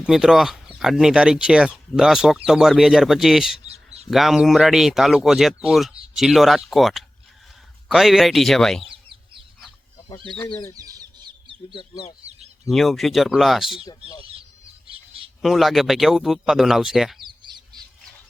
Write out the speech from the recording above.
મિત્રો, આજની તારીખ છે 10 ઓક્ટોબર 2025, ગામ ઉમરાળી, તાલુકો જેતપુર, જિલ્લો રાજકોટ. કઈ વેરાયટી છે ભાઈ? કપાસની કઈ variety? Future plus. New future plus. Future plus. શું લાગે ભાઈ, કેવું ઉત્પાદન આવશે?